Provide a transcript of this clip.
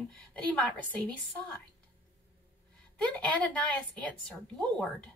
that he might receive his sight. Then Ananias answered, Lord,